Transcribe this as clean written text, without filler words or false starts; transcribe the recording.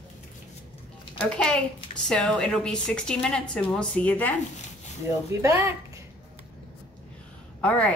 Okay, so it'll be 60 minutes and we'll see you then. We'll be back. All right.